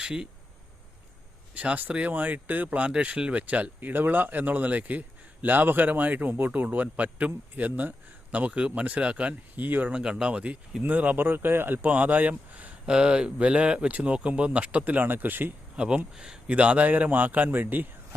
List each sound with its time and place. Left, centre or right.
0.0 s speech: centre
1.5 s speech: right
9.9 s speech: centre; by 15.5 s right
15.7 s speech: centre
16.5 s speech: right